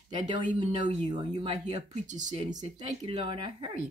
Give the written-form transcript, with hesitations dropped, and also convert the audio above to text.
that don't even know you. Or you might hear a preacher say it and say, thank you, Lord, I heard you.